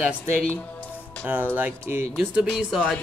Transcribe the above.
That steady like it used to be. So I